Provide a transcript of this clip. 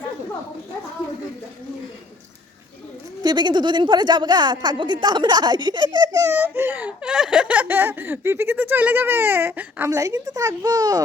পিপি কিন্তু দুদিন পরে যাবো গা, থাকবো কিন্তু আমরাই। পিপি কিন্তু চলে যাবে, আমরাই কিন্তু থাকবো।